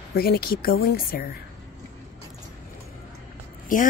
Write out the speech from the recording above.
We're going to keep going, sir. Yeah.